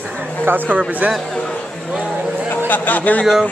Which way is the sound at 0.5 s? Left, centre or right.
Right.